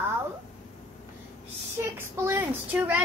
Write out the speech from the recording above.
Six balloons, two red.